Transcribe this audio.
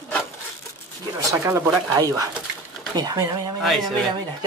Quiero sacarla por acá. Ahí va. Mira, mira, mira, mira, mira, mira, mira.